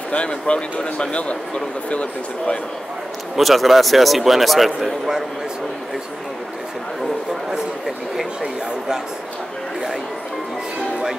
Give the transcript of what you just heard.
Time and probably do it in Manila. Go to the Philippines and fight him. Muchas gracias y buena suerte. Bob Arum es el promotor más inteligente y audaz que hay. Y su